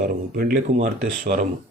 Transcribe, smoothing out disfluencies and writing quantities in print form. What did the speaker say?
పెండ్లి కుమార్తె స్వరము.